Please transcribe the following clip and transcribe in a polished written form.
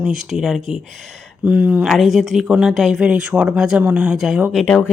মিষ্টির আর কি। আর এই যে ত্রিকোণা টাইপের এই সরভাজা মনে হয়, যাই হোক এটাও।